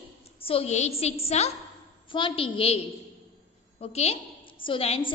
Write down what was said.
So 8 6 are 48. Okay, so the answer.